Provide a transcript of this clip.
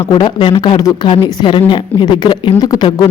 కూడా వెనకాడదు. కానీ శరణ్య నీ దగ్గర ఎందుకు తగ్గు?